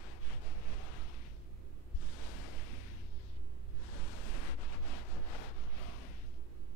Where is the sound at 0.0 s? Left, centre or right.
Left.